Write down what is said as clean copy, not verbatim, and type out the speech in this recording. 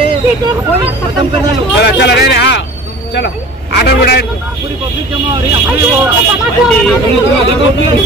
खत्म कर डालो। चला चला, नहीं नहीं, हाँ चलो, ऑटो बिठाए। पूरी पब्लिक जमा हो रही है।